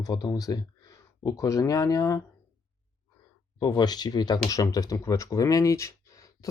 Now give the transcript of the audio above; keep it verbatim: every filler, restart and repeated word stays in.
Wodą z ukorzeniania, bo właściwie i tak muszę ją tutaj w tym kubeczku wymienić. To